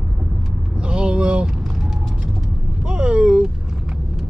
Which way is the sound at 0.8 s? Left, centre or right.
Centre.